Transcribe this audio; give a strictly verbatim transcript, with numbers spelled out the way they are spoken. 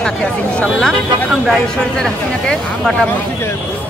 সাথে আছি ইনশাল্লাহ। আমরা এই স্বৈরাচার হাসিনাকে পাঠাবো।